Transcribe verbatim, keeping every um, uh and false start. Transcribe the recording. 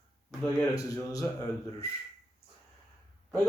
Bu da yaratıcılığınızı öldürür.